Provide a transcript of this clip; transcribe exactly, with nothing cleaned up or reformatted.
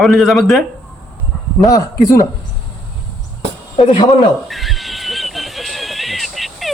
আবার নিজে জামাক দে। না, কিছু না, এই যে সাবান নাও।